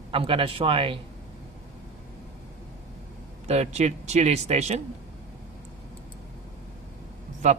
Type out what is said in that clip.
I'm gonna try the chili station.